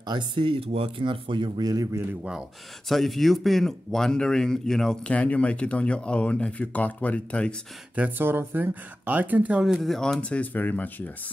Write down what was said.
I see it working out for you really, really well. So if you've been wondering, you know, can you make it on your own, if you got what it takes, that sort of thing, I can tell you that the answer is very much yes.